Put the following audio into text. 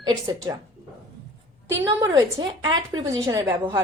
Etcetera. 3 নম্বর রয়েছে at প্রিপোজিশনের ব্যবহার।